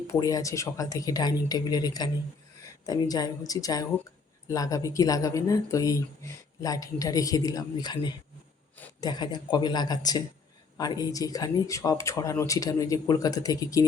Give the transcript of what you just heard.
পড়ে আছে সকাল থেকে ডাইনিং টেবিলের এখানে। তা আমি যাই বলছি, যাই হোক, লাগাবে কি লাগাবে না, তো এই লাইটিংটা রেখে দিলাম এখানে, দেখা যাক কবে লাগাচ্ছে। আর এই যে এখানে সব ছড়ানো ছিটানো, যে কলকাতা থেকে কিনে।